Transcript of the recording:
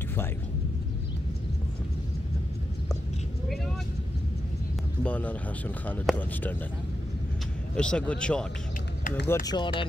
5. Bowler Hassan Khalid towards Tandon. It's a good shot. A good shot and